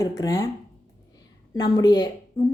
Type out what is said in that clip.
இருக்கிறேன். நம்முடைய.